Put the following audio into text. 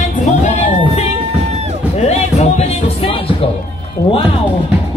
Hands moving in sync. Legs moving in sync. Magical. Wow.